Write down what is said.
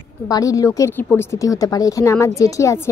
বাড়ির লোকের কি পরিস্থিতি হতে পারে। এখানে আমার জেঠি আছে।